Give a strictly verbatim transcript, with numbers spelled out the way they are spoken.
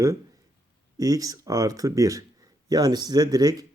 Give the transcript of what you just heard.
X artı bir. Yani size direkt